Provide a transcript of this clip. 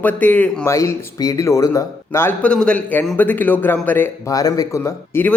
37 mile സ്പീഡിൽ ഓടുന്ന, 40 മുതൽ 80 കിലോഗ്രാം വരെ ഭാരം വെക്കുന്ന, 20.